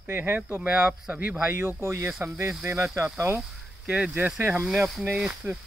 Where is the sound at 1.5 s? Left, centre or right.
Right.